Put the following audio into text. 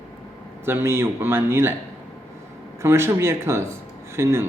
จะมีอยู่ประมาณนี้แหละ Commercial vehicles คือ